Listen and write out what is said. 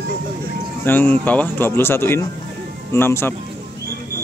Yang bawah 21 in 6 sub.